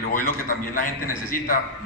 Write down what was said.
Hoy lo que también la gente necesita.